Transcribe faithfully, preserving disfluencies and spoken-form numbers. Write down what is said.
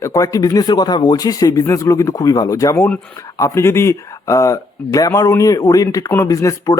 কয়েকটি বিজনেসের কথা বলছি, সেই বিজনেসগুলো কিন্তু খুবই ভালো। যেমন আপনি যদি গ্ল্যামার ওরিয়েন্টেড কোনো বিজনেস প্রোডাক্ট।